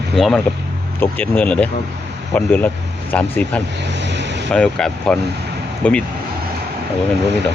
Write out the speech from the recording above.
หัวมันก็ตก70,000แล้วเด้ ครับ ผ่อนเดือนละ3-4 พัน มีโอกาสผ่อนบ่มี บ่แม่นบ่มีดอก